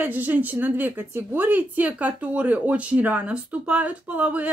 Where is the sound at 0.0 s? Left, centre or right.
Right.